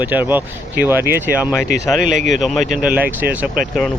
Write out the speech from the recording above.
બજાર ભાવ કેવા રહે છે. આ માહિતી સારી લાગી હોય તો અમારી channel like, share, subscribe કરવાનું.